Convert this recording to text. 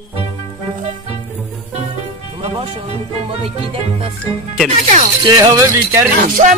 তোমরা বসো, ওরকম ভাবে কি দেখতাছো? কে হবে ভিখারি?